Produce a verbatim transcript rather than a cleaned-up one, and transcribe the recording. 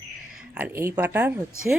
আর এই পাটার হচ্ছে।